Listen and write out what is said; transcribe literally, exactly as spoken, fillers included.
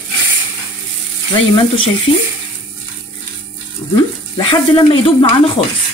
زي ما أنتم شايفين لحد لما يدوب معانا خالص.